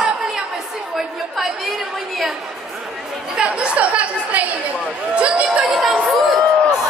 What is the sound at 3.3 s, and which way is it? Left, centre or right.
A man's voice, right.